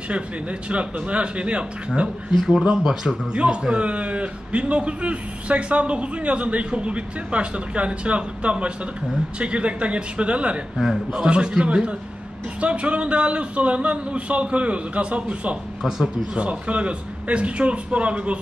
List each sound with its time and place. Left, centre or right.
0.1 s a man's voice: right
2.3 s a man's voice: centre
3.7 s a man's voice: right
10.8 s a man's voice: centre
11.2 s a man's voice: right